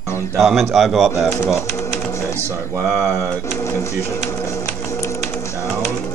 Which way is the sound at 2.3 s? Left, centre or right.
Right.